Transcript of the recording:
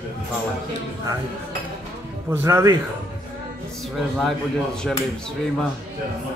Hvala. Ajde. Pozdravi ih. Sve najbolje želim svima.